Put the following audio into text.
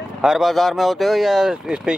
हर बाज़ार में होते हो या?